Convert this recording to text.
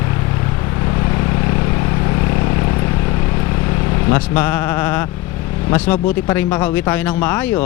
Mas mabuti pa rin makauwi tayo ng maayos.